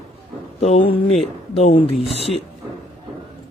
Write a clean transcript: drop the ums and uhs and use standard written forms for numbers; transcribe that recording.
3နှစ်3ဒီ8။